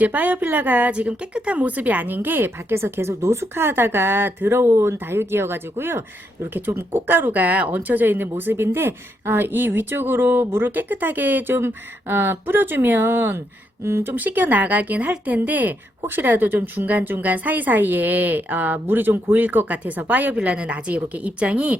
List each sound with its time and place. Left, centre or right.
0.0 s a woman's voice: right
14.1 s speech: right